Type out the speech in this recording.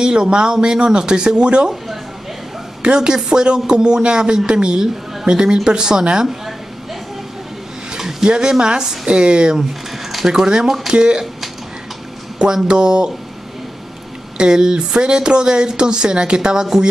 O más o menos, no estoy seguro. Creo que fueron como unas 20.000 personas. Y además, recordemos que cuando el féretro de Ayrton Senna, que estaba cubierto